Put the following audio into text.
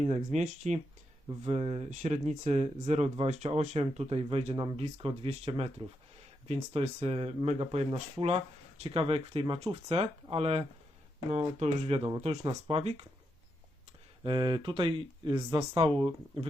Linek zmieści. W średnicy 0,28 tutaj wejdzie nam blisko 200 metrów, więc to jest mega pojemna szpula. Ciekawe jak w tej maczówce, ale no to już wiadomo, to już na spławik. Tutaj zostało.